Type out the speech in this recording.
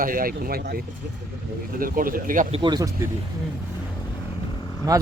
आहे, ऐकून माहिती आहे. इथं जर कोडी सुटली की आपली कोडी सुटते ती. माझं.